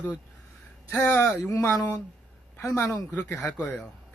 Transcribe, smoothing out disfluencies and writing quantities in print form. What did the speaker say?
최하 6만원, 8만원 그렇게 갈 거예요.